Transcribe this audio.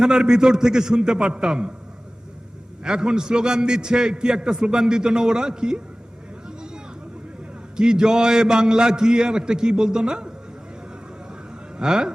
জেলখানার ভিতর থেকে শুনতে পারতাম। এখন স্লোগান দিচ্ছে, কি একটা স্লোগান দিত না ওরা, কি কি জয় বাংলা, কি আর একটা কি বলতো না, হ্যাঁ?